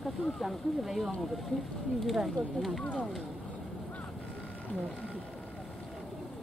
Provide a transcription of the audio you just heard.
かすぐちゃん消せばいいわ思うけど、消しづらいねんな。